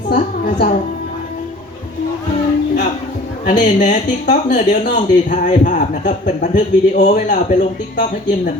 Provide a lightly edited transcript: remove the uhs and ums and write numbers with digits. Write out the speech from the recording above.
ศักดิ์นะเจ้า ครับ อันนี้แหนติ๊กต็อกเนอะ เดี๋ยวน้องตี้ถ่ายภาพนะครับ เปิ้นบันทึกวิดีโอไว้แล้ว เอาไปลงติ๊กต็อกหื้อจิมนะค